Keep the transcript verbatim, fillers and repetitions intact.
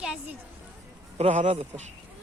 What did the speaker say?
Gəzir. Bura haradır?